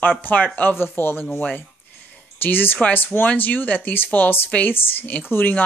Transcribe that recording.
are part of the falling away. Jesus Christ warns you that these false faiths, including